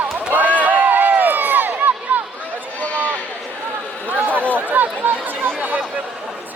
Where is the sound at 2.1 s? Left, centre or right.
Right.